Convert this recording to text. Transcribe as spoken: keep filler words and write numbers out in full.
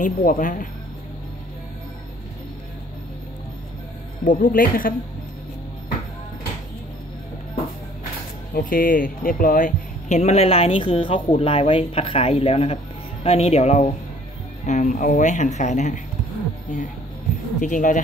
นี่บวบนะฮะ บวบลูกเล็กนะครับ โอเคเรียบร้อยเห็นมันลายๆนี่คือเขาขูดลายไว้ผัดขายอยู่แล้วนะครับอันนี้เดี๋ยวเรา เอาไว้หั่นขายนะฮะ นี่ฮะ จริงๆเราจะ